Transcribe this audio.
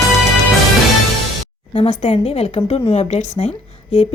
నమస్తే అండి, welcome to new updates 9. AP.